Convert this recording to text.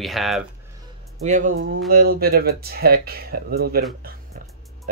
We have a little bit of a tech, a little bit of